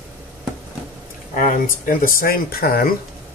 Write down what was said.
And in the same pan,